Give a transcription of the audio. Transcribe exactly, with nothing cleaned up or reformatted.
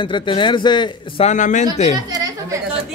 Entretenerse sanamente.